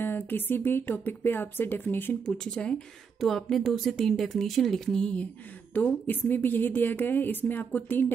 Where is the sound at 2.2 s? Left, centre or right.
Centre.